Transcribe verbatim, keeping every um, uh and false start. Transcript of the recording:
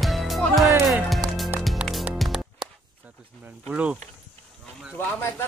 Woi. seratus sembilan puluh. Dua meter.